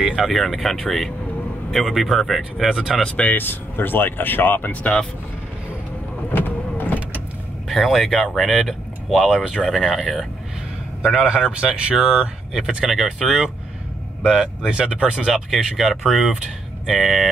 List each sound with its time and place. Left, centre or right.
0.0 s speech: centre
2.7 s speech: centre
3.2 s speech: left
6.3 s vehicle: left
7.6 s speech: centre
11.1 s speech: centre
13.2 s speech: centre
14.2 s speech: centre
15.3 s speech: centre